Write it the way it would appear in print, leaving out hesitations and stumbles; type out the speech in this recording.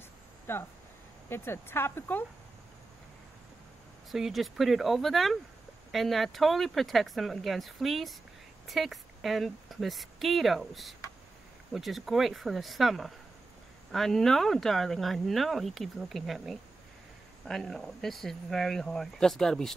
Stuff. It's a topical. So you just put it over them, and that totally protects them against fleas, ticks, and mosquitoes, which is great for the summer. I know, darling, I know. He keeps looking at me. I know, this is very hard. That's got to be.